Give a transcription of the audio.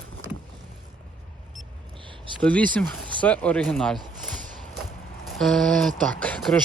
108, все оригіналь. Так, кришка.